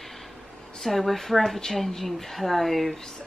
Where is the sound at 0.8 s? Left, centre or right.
Centre.